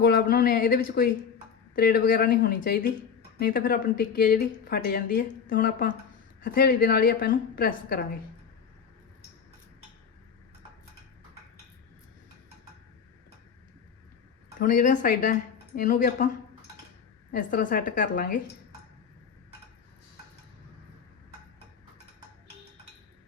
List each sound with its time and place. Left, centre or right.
0.0 s speech: left
14.6 s speech: left